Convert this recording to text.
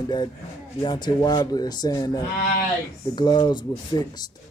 That Deontay Wilder is saying that the gloves were fixed.